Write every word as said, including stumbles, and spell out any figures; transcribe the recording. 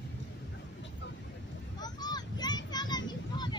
Maman, viens faire la maison.